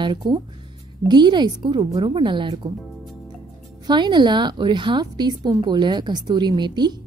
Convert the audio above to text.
இருக்கும். கீ ரைஸ்க்கும் ரொம்ப ரொம்ப நல்லாயிருக்கும். ஃபைனலாக ஒரு ஹாஃப் டீஸ்பூன் போல் கஸ்தூரி மேத்தி.